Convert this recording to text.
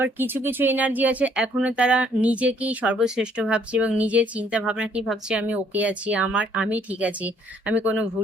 আর কিছু কিছু এনার্জি আছে এখনও তারা নিজেকেই সর্বশ্রেষ্ঠ ভাবছে এবং নিজের চিন্তা ভাবনাকেই ভাবছে আমি ওকে আছি, আমি ঠিক আছি, আমি কোনো ভুল।